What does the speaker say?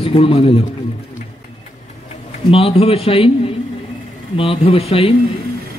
School manager. Madhava Shine, Madhava Shine.